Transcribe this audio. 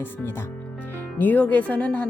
했습니다. 뉴욕에서는.